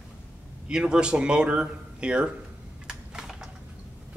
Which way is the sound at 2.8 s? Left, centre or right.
Centre.